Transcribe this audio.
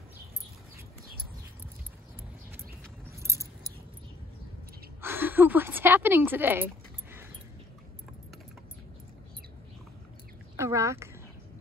What's happening today? A rock.